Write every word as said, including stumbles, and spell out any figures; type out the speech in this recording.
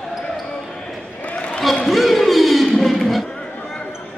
A three-point.